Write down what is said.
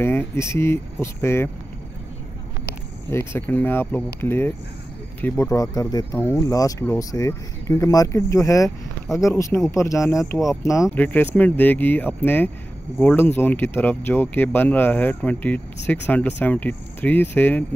इसी उस पर एक सेकंड में आप लोगों के लिए फीबो ड्रा कर देता हूँ लास्ट लो से, क्योंकि मार्केट जो है अगर उसने ऊपर जाना है तो अपना रिट्रेसमेंट देगी अपने गोल्डन जोन की तरफ, जो कि बन रहा है 2673 से।